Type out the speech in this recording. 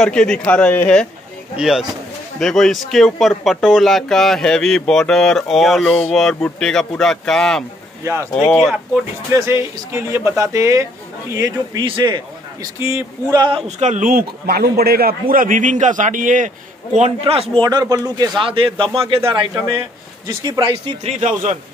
करके दिखा रहे हैं। यस, देखो इसके ऊपर पटोला का heavy border, all over बुट्टे का पूरा काम। यस, देखिए आपको डिस्प्ले से इसके लिए बताते हैं कि ये जो पीस है इसकी पूरा उसका लुक मालूम पड़ेगा। पूरा वीविंग का साड़ी है, कॉन्ट्रास्ट बॉर्डर पल्लू के साथ है, धमाकेदार आइटम है, जिसकी प्राइस थी 3000।